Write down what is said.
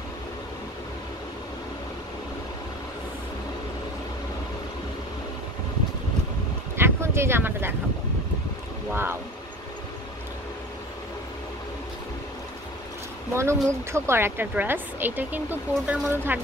এখন যে জামাটা দেখাবো, ওয়াও, মনোমুগ্ধকর একটা ড্রেস। এটা কিন্তু পুরোটার মধ্যে থাকবে।